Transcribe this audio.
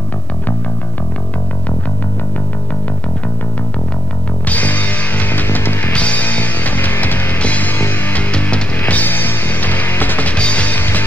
(no speech)